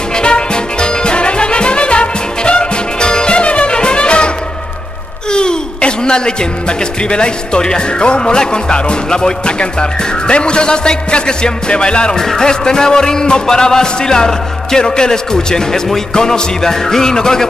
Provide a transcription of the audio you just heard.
Es una leyenda que escribe la historia, como la contaron, la voy a cantar. De muchos aztecas que siempre bailaron este nuevo ritmo para vacilar. Quiero que la escuchen, es muy conocida y no creo que